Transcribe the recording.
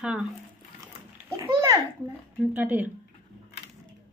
हाँ। इतना। काटिए।